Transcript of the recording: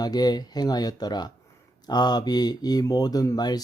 행하였더라. 아합이 이 모든